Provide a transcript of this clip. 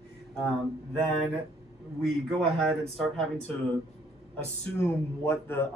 Then we go ahead and start having to assume what the